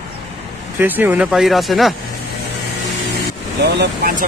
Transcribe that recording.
Fresh नै हुन पाइरहेको छैन। ल 5-6।